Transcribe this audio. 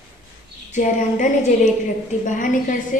જ્યારે અંદરની જે એક વ્યક્તિ બહાર નીકળશે.